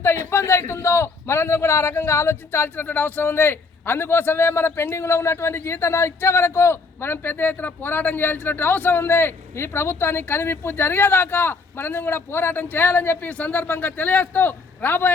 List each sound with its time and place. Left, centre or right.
0.0 s a man's voice: left